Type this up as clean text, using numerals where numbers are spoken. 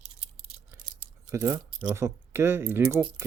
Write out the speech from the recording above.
그죠? 6개, 7개.